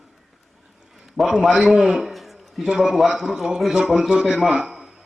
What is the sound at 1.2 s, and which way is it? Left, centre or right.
Speech, centre.